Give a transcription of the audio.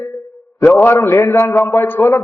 వ్యవహారం లేని దాన్ని సంపాదించుకోవాలా.